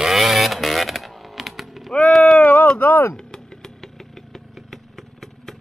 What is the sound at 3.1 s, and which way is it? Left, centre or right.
Vehicle, centre.